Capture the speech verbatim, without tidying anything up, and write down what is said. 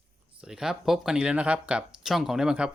สวัสดีครับ พบกันอีกแล้วนะครับกับช่องของได้บังคับ